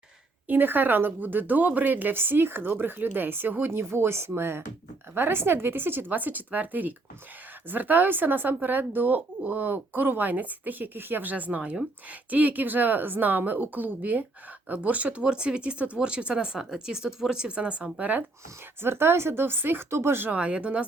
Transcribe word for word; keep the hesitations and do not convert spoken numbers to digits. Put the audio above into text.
І нехай ранок буде добрий для всіх добрих людей. Сьогодні восьме вересня дві тисячі двадцять четвертий рік. Звертаюся насамперед до о, коровайниць, тих, яких я вже знаю, ті, які вже з нами у клубі борщотворців і тістотворців, це, наса-, тістотворців, це насамперед. Звертаюся до всіх, хто бажає до нас.